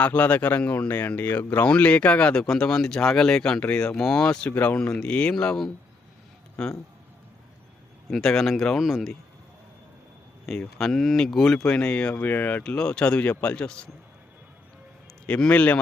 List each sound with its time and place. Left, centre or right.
0.0 s speech: left
4.4 s speech: left
8.1 s speech: centre
10.6 s speech: centre
11.6 s speech: centre
12.2 s speech: left
12.6 s speech: centre
15.4 s speech: left